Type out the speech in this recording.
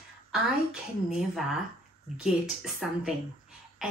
I can never get something.